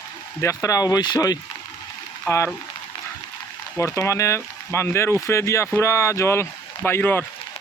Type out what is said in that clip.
দেখতরা অবশ্যই। আর বর্তমানে বান্ধের উপরে দিয়া পুরা জল বাইরর।